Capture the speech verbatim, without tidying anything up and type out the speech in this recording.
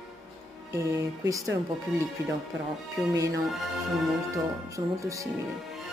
E questo è un po' più liquido, però più o meno sono molto, sono molto simili.